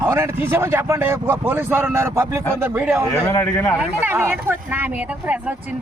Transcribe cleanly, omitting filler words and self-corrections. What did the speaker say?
అవునండి, తీసేమని చెప్పండి. పోలీస్ వారు ఉన్నారు, పబ్లిక్ ఉంది, మీడియా ఉంది. ఏమైనా అడిగినా నా మీద ప్రెషర్ వచ్చింది.